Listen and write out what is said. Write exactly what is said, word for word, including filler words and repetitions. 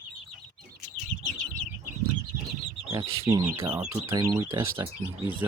Jak świnka. O, tutaj mój też taki widzę.